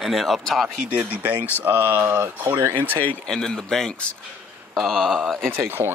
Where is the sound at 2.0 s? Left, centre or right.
Right.